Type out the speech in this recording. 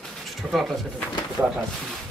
ছোট আটা সেটা। ছোট আটা।